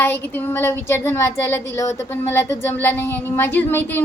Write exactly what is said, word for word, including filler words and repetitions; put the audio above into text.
आहे की तुम्ही मला विचारधन वाचायला दिलं होतं, पण मला तो जमला नाही आणि माझीच मैत्रीण.